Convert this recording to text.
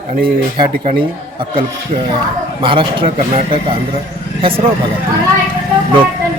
आणि ह्या ठिकाणी महाराष्ट्र, कर्नाटक, आंध्र ह्या सर्व भागातून लोक.